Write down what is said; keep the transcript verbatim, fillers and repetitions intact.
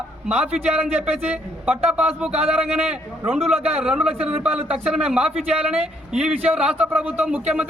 మాఫీ చేయాలని చెప్పేసి, పట్టా పాస్బుక్ ఆధారంగానే రెండు లక్ష రెండు లక్షల రూపాయలు తక్షణమే మాఫీ చేయాలని ఈ విషయం రాష్ట్ర ప్రభుత్వం, ముఖ్యమంత్రి.